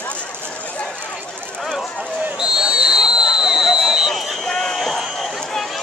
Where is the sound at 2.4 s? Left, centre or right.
Centre.